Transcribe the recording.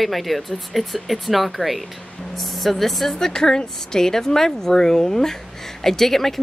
My dudes, it's not great. So this is the current state of my room. I did get my